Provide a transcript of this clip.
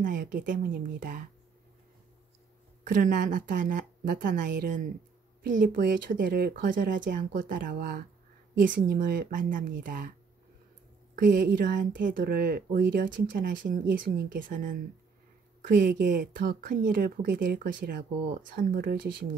하였기 때문입니다. 그러나 나타나엘은 필립보의 초대를 거절하지 않고 따라와 예수님을 만납니다. 그의 이러한 태도를 오히려 칭찬하신 예수님께서는 그에게 더 큰 일을 보게 될 것이라고 선물을 주십니다.